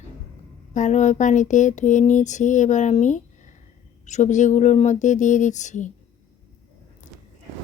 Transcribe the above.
ভালোভাবে পানিতে ধুয়ে নিয়েছি। এবার আমি সবজিগুলোর মধ্যে দিয়ে দিচ্ছি।